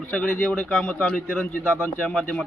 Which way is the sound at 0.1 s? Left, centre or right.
Centre.